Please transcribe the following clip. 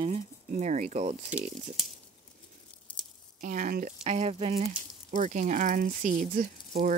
Marigold seeds. And I have been working on seeds for